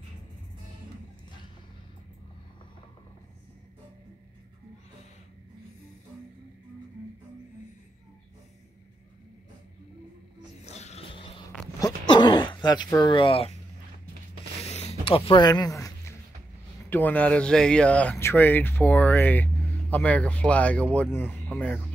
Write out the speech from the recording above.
That's for a friend, doing that as a trade for a American flag, a wooden American